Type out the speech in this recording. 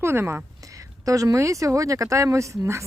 Нема. Тож ми сьогодні катаємось на